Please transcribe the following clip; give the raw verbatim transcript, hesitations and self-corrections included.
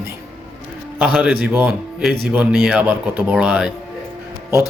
আহারে জীবন, এই জীবন নিয়ে আবার কত বড়াই।